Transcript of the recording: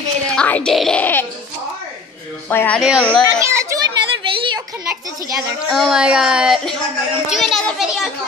I did it. Wait, how do you look? Okay, let's do another video connected together. Oh my god. Do another video.